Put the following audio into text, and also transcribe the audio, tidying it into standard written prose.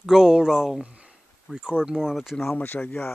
gold, I'll record more and let you know how much I got.